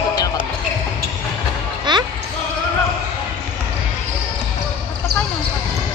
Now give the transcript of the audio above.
取ってなかった。ん？あったかいの。